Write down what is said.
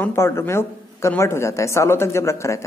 Powder में वो convert हो जाता है सालों तक जब रखा रहता है।